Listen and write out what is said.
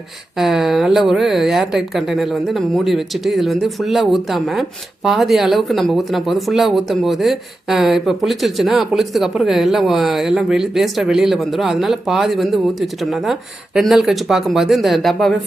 நல்ல ஒரு ஏர்டைட் கண்டெய்னரில் வந்து நம்ம மூடி வச்சுட்டு இதில் வந்து ஃபுல்லாக ஊற்றாமல் பாதி அளவுக்கு நம்ம ஊற்றினா போதும். ஃபுல்லாக ஊற்றும் போது இப்போ புளிச்சிருச்சுன்னா புளிச்சதுக்கப்புறம் எல்லாம் வேஸ்ட்டாக வெளியில் வந்துடும். அதனால பாதி வந்து ஊற்றி வச்சுட்டோம்னா தான் 2 நாள் கழிச்சு பார்க்கும்போது இந்த டப்பாவே.